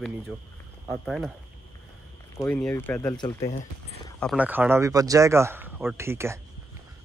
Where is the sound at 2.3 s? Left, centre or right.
Centre.